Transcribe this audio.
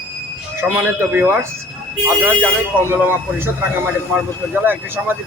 সম্মানিত ভিউয়ার্স, আপনারা জানেন কওমি ওলামা পরিষদ রাঙ্গামাটি পার্বত্য জেলা একটি সামাজিক।